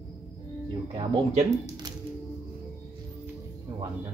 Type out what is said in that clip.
Chiều cao 49. Cái hoành cho.